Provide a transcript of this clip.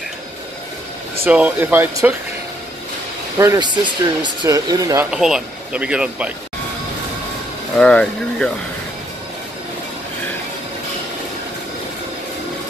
So if I took her and her sisters to In-N-Out, hold on, let me get on the bike. All right, here we go.